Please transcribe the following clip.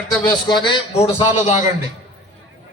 వేసుకొని 3 సార్లు తాగండి.